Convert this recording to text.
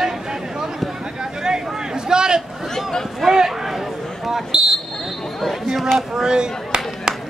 He's got it. Thank you, referee.